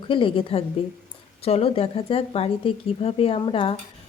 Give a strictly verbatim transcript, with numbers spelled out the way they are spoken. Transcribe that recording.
লেগে থাকবে। চলো দেখা যাক বাড়িতে কিভাবে আমরা।